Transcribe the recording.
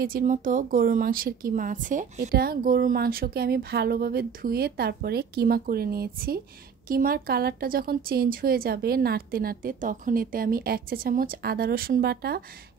কেজির মতো গরুর মাংসের কিমা আছে। এটা গরুর মাংসকে আমি ভালোভাবে ধুয়ে তারপরে কিমা করে নিয়েছি। কিমার কালারটা যখন চেঞ্জ হয়ে যাবে নাড়তে নাড়তে, তখন এতে আমি 1 চা চামচ আদা রসুন বাটা,